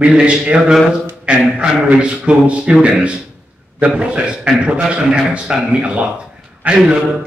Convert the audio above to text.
Village elders, and primary school students. The process and production have stunned me a lot. I love.